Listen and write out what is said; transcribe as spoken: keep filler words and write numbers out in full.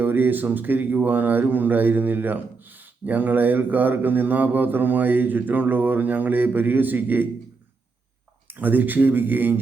അവരെ സംസ്കരിക്കുവാൻ ആരുമുണ്ടായിരുന്നില്ല. ഞങ്ങൾ അയൽക്കാർക്ക് നിന്ദാപാത്രമായി. ചുറ്റുമുള്ളവർ ഞങ്ങളെ പരിഹസിക്കുകയും അധിക്ഷേപിക്കുകയും.